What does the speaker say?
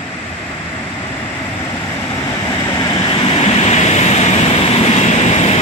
(no speech)